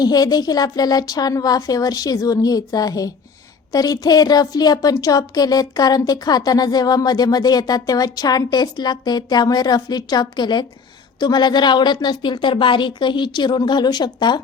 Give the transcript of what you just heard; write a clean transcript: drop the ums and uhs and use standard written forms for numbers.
हे देखील आपल्याला छान वाफेवर शिजवून घ्यायचं आहे. तर इथे रफली आपण चॉप केलेत, कारण ते खाताना जेव्हा मध्ये मध्ये येतात तेव्हा छान टेस्ट लागते, त्यामुळे रफली चॉप केलेत. तुम्हाला जर आवडत नसतील तर बारीकही चिरून घालू शकता.